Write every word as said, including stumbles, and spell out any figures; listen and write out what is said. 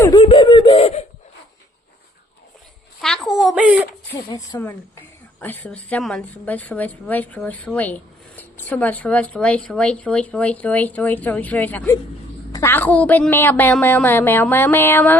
สาคูไม่ สมัน สมันสวยสวยสวยสวยสวยสวยสวยสวยสวยสวยสวยสวยสวยสวยสวยสาคูเป็นแมวแมวแมวแมวแมวแมวแมวแมว.